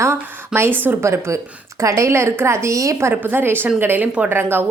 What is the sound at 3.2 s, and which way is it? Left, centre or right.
A woman's voice, right.